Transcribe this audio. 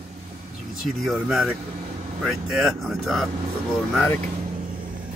As you can see the automatic right there on the top, the automatic.